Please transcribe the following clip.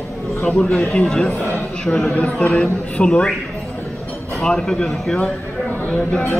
Kaburga eti yiyeceğiz. Şöyle göstereyim. Sulu. Harika gözüküyor. Ve biz de